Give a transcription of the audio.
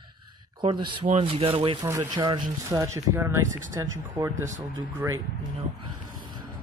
Cordless ones, you gotta wait for them to charge and such. If you got a nice extension cord, this will do great, you know.